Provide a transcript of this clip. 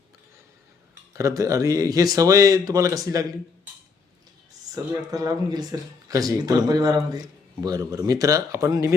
खरं तर अरे, हे सवय तुम्हाला कशी लागली? सगळे आता लागून गेली सर. कशी? मित्र परिवारामध्ये. बरं बरं मित्र आपण निमित्त.